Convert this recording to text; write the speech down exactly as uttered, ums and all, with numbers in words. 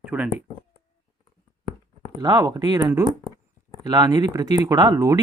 చూడండి, ఇలా ఒకటి రెండు ఇలా అనేది ప్రతిదీ కూడా లోడింగ్.